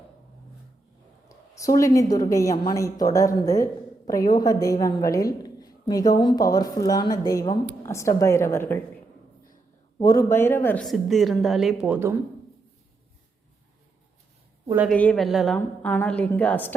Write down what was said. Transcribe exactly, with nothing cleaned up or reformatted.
சூலினி துர்கை அம்மனை தொடர்ந்து பிரயோக தெய்வங்களில் மிகவும் பவர்ஃபுல்லான தெய்வம் அஷ்டபைரவர்கள். ஒரு பைரவர் சித்து இருந்தாலே போதும், உலகையே வெல்லலாம். ஆனால் இங்கு அஷ்ட.